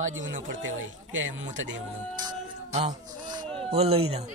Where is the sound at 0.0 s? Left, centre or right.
Right.